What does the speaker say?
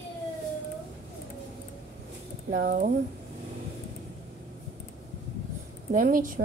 No. Let me try.